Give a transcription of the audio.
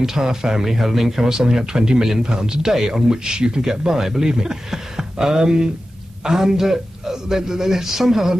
Entire family had an income of something like £20 million a day, on which you can get by, believe me. And they somehow